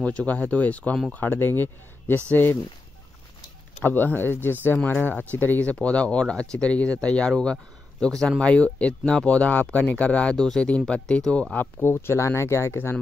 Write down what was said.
हो चुका है, तो इसको हम उखाड़ देंगे, जिससे हमारा अच्छी तरीके से पौधा और अच्छी तरीके से तैयार होगा। तो किसान भाइयों, इतना पौधा आपका निकल रहा है 2 से 3 पत्ती, तो आपको चलाना क्या है किसान।